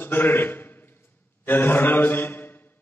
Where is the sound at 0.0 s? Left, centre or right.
Left.